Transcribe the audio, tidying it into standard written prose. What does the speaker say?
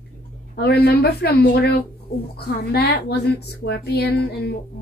I remember from Mortal Kombat, wasn't Scorpion in